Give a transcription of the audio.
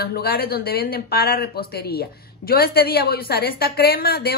Los lugares donde venden para repostería. Yo este día voy a usar esta crema de